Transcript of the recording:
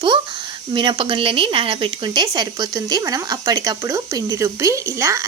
మినపగుండ్లని నానబెట్టుకుంటే సరిపోతుంది. మనం అప్పటికప్పుడు పిండి రుబ్బి ఇలా